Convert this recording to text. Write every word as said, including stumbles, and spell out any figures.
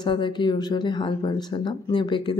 ಪ್ರಸಾದಕ್ಕೆ usually ಹಾಲು ಬಳಸಲ್ಲ, ನೀವು ಬೇಕಿದ್ರೆ.